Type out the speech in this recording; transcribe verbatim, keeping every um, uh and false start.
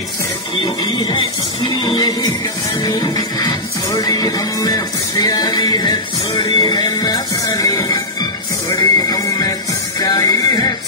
ऐसी भी है अपनी यही कहानी, थोड़ी हम में होशियारी है, थोड़ी है नादानी, थोड़ी हम में सच्चाई है।